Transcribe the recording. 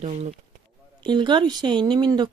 Olunub. İlqar Hüseynli.